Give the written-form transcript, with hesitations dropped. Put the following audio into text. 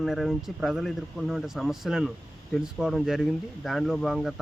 నిర్వహించి ప్రజలు ఎదుర్కొన్నటువంటి సమస్యలను తెలుసుకోవడం జరిగింది. దానిలో భాగంగా.